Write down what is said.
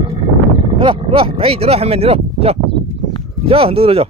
روح روح بعيد، روح مني، روح जाओ जाओ दूर जाओ।